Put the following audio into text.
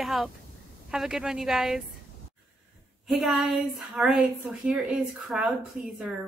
Help. Have a good one, you guys. Hey guys, all right, so here is Crowdpleaser.